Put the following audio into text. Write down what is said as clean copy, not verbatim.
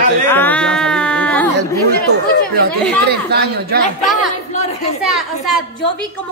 Ah. El bulto, pero tiene 3 años ya. O sea, yo vi como